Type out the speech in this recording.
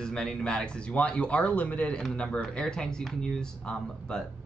As many pneumatics as you want. You are limited in the number of air tanks you can use, but